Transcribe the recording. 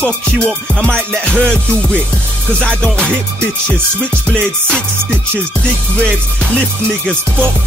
Fuck you up, I might let her do it. Cause I don't hit bitches, switchblade, six stitches, dig graves, lift niggas, fuck.